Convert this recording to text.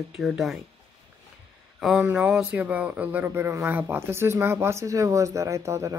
Secure dying. Now I'll see about a little bit of my hypothesis. My hypothesis was that I thought that